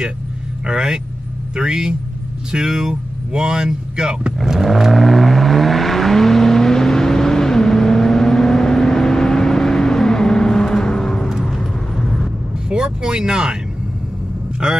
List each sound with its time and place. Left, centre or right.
0.7 s speech: right
4.5 s vehicle: centre
12.6 s speech: centre